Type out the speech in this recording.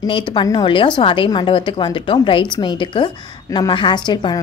நேற்று பண்ணோம் இல்லையா, ஸோ அதே மண்டபத்துக்கு வந்துட்டோம். பிரைட்ஸ் மெய்டுக்கு நம்ம ஹேர் ஸ்டைல் பண்ணணும்.